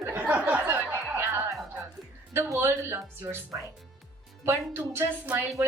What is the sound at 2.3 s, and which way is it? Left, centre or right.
Speech, right.